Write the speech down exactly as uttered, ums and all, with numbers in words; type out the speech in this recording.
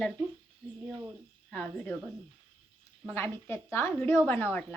तू? Video. हा, video बनवू. मग आम्ही त्याचा व्हिडिओ बनाव वाटला.